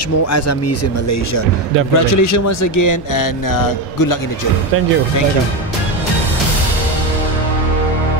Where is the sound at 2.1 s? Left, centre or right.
Left.